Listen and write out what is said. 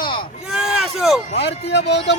भारतीय बौद्ध.